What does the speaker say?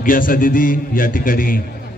जिज्ञासा दिदी या ठिकाणी.